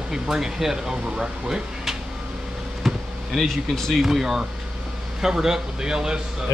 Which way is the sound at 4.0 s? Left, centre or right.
Centre.